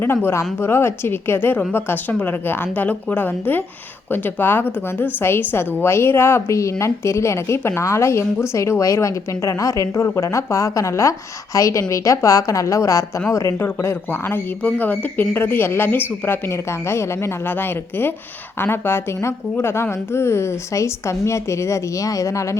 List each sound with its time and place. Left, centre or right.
0.0 s a woman's voice: left